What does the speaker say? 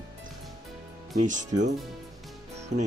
Ne istiyor? Şu ne?